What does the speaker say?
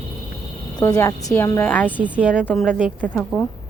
তো যাচ্ছি আমরা আইসিসিআরে, তোমরা দেখতে থাকো।